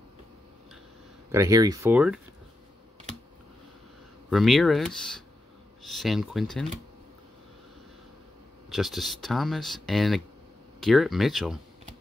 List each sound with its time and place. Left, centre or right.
1.3 s speech: centre
4.3 s speech: centre
8.6 s speech: centre